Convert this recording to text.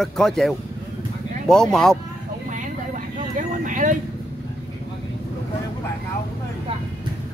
Rất khó chịu. 4-1.